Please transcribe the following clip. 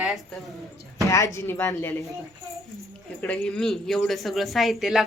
काय असतं हे आजीने बांधलेलं आहे बघा. इकडं ही मी एवढं सगळं साहित्य.